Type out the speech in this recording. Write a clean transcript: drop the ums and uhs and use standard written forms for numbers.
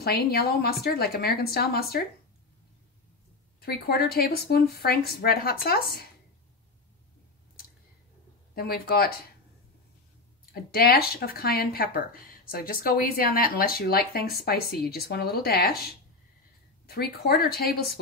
Plain yellow mustard, like American style mustard. 3/4 tablespoon Frank's Red Hot Sauce. Then we've got a dash of cayenne pepper. So just go easy on that unless you like things spicy. You just want a little dash. 3/4 tablespoon.